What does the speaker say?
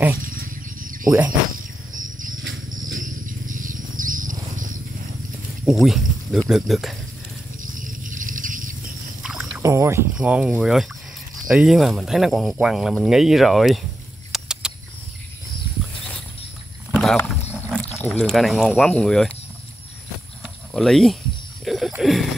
Ui anh. Ui, được được được. Ôi, ngon mọi người ơi. Ý mà mình thấy nó quằn quằn là mình nghĩ rồi. Vào. Ui, lươn cái này ngon quá mọi người ơi. Có lý.